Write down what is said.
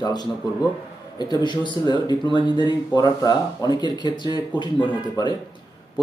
আলোচনা করব। একটা বিষয় হচ্ছিল, ডিপ্লোমা ইঞ্জিনিয়ারিং পড়াটা অনেকের ক্ষেত্রে কঠিন মনে হতে পারে।